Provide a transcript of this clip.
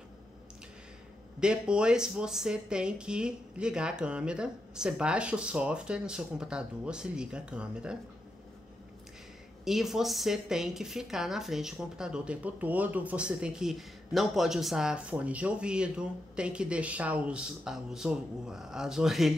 Depois você tem que ligar a câmera, você baixa o software no seu computador, você liga a câmera. E você tem que ficar na frente do computador o tempo todo, você tem que... Não pode usar fone de ouvido, tem que deixar as orelhas.